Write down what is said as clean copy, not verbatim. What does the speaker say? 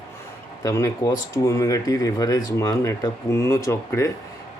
তার মানে কস two omega টির এভারেজ মান একটা পূর্ণ চক্রে।